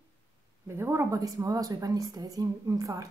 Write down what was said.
Vedevo roba che si muoveva sui panni stesi, infarto.